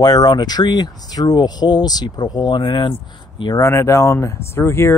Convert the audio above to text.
Wire around a tree through a hole, so you put a hole on an end, you run it down through here.